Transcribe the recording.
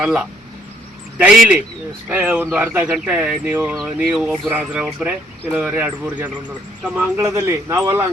ಅಲ್ಲ, ಡೈಲಿ ಒಂದು ಅರ್ಧ ಗಂಟೆ ನೀವು ಒಬ್ಬರಾದ್ರೆ ಒಬ್ಬರೇ, ಇಲ್ಲದ್ರೆ ಎರಡು ಮೂರು ಜನರು ತಮ್ಮ ಅಂಗಳದಲ್ಲಿ ನಾವೆಲ್ಲ.